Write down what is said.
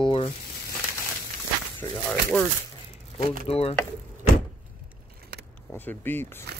Show you how it works. Close the door. Once it beeps,